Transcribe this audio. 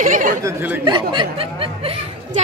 করেছে ঝিলিক মামা।